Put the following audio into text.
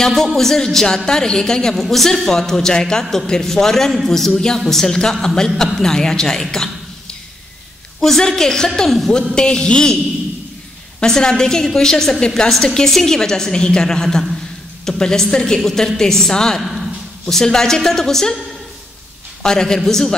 या वो उज़र जाता रहेगा या वो उज़र फौत हो जाएगा तो फिर फ़ौरन वुज़ू या गुस्ल का अमल अपनाया जाएगा। उज़र के ख़त्म होते ही, मसलन आप देखें कि कोई शख्स अपने प्लास्टर केसिंग की वजह से नहीं कर रहा था, तो पलस्तर के उतरते सार गुस्ल वाजिब था तो गुस्ल, और अगर वुज़ू।